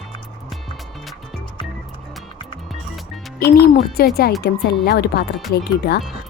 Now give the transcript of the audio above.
ഇനി മുറിച്ച് വെച്ച ഐറ്റംസ് എല്ലാം ഒരു പാത്രത്തിലേക്ക് ഇടുക.